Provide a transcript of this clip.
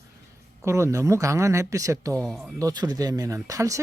그리고 너무 강한 햇빛에 또 노출이 되면은 탈색.